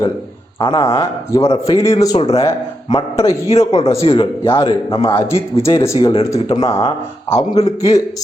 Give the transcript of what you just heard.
ஆனால் இவரை ஃபெயிலியர்னு சொல்கிற மற்ற ஹீரோக்கள் ரசிகர்கள் யார்? நம்ம அஜித், விஜய் ரசிகர்கள் எடுத்துக்கிட்டோம்னா அவங்களுக்கு.